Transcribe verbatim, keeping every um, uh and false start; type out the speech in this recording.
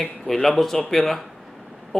Way labot sa opera.